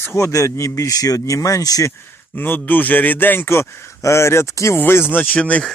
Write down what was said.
Сходи одні більші, одні менші. Ну, дуже ріденько. Рядків визначених.